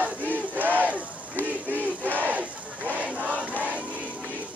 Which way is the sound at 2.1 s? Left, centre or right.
Right.